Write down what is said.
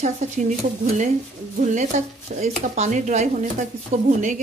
अच्छा सा चीनी को घुलने तक, इसका पानी ड्राई होने तक इसको भूनेंगे।